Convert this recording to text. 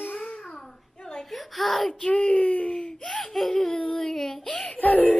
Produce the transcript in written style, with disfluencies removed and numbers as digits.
You like it?